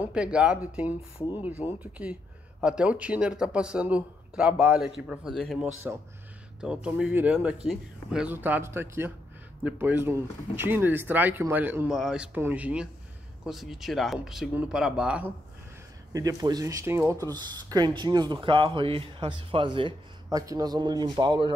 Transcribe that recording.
Pegado e tem fundo junto que até o thinner tá passando trabalho aqui para fazer remoção. Então eu tô me virando aqui, o resultado tá aqui, ó. Depois de um thinner, strike, uma esponjinha, consegui tirar. Vamos pro segundo para-barro. E depois a gente tem outros cantinhos do carro aí a se fazer. Aqui nós vamos limpar o.